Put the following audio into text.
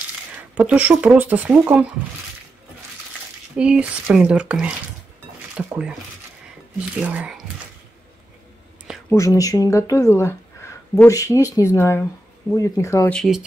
Потушу просто с луком и с помидорками. Такую сделаю. Ужин еще не готовила. Борщ есть, не знаю. Будет Михалыч есть.